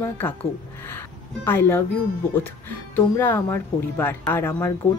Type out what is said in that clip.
কাকু, I love you both. তোমরা আমার পরিবার আর আমার গোটা।